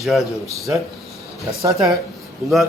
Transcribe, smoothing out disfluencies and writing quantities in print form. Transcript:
Rica ediyorum sizden. Ya zaten bunlar.